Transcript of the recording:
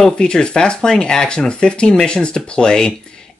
Features fast-playing action with 15 missions to play.